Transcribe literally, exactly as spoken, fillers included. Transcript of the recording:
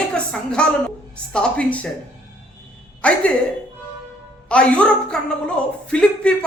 అనేక సంఘాలను స్థాపించాడు. అయితే ఆ యూరప్ ఖండములో ఫిలిప్పి.